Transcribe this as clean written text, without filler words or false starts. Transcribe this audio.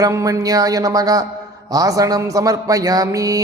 சுப்பிரமணியாய நமக. ஆசனம் சமர்ப்பயாமி.